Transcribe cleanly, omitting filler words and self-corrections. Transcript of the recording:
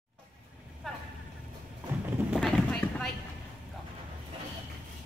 Funnel. Fight, fight, fight. Go.